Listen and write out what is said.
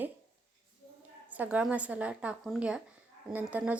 सगळा मसाला टाकून घ्या. नंतर.